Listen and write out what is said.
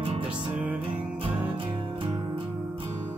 They're serving the news.